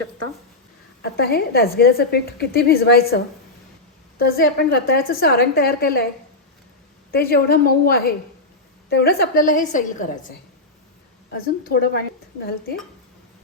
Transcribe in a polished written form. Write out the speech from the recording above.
शकता. आता हे राजगिऱ्याचं पीठ किती भिजवायचं, तर जे आपण रताळ्याचं सारण तयार केलं आहे ते जेवढं मऊ आहे तेवढंच आपल्याला हे सैल करायचं आहे. अजून थोडं पाणी घालते.